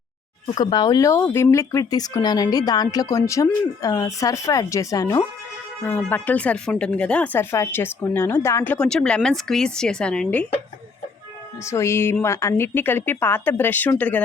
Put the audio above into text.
ఒక బౌల్లో Vim liquid తీసుకున్నానండి. దాంట్లో కొంచెం సర్ఫ్ యాడ్ చేశాను. బట్టల సర్ఫ్ ఉంటుంది కదా, ఆ సర్ఫ్ యాడ్ చేసుకున్నాను. దాంట్లో కొంచెం లెమన్ స్క్వీజ్ చేశానండి. సో ఈ అన్నిటినీ కలిపి పాత బ్రష్ ఉంటుంది కదా.